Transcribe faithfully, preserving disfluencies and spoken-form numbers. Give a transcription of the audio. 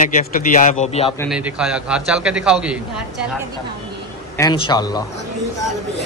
Gift दिया है वो भी आपने नहीं दिखाया, घर चल के दिखाओगी? घर चल के दिखाऊंगी इंशाल्लाह।